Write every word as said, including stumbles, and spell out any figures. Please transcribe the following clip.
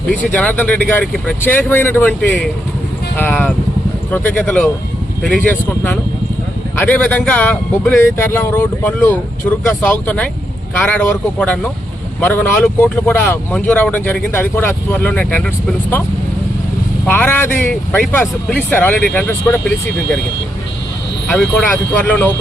BC Janardhan Reddy గారికి ప్రత్యేకమైనటువంటి ఆ, కృతజ్ఞతలు తెలియజేసుకుంటున్నాను. అదేవిధంగా బొబ్బిలి తెర్లాం రోడ్డు పనులు చురుగ్గా సాగుతున్నాయి కారాడ వరకు కూడాను. మరొక నాలుగు కోట్లు కూడా మంజూరు అవ్వడం జరిగింది. అది కూడా అతి త్వరలోనే టెండర్స్ పిలుస్తాం. పారాది బైపాస్ పిలుస్తారు, ఆల్రెడీ టెండర్స్ కూడా పిలిచి జరిగింది. అవి కూడా అతి త్వరలో.